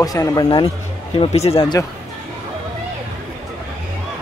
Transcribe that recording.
सानो नानी, म पछि जान्छु।